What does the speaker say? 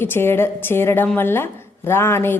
చేరడం వల్ల రా అనేది.